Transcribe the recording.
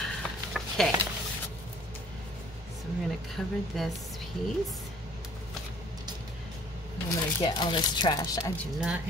Okay, so we're going to cover this piece. I'm going to get all this trash. I do not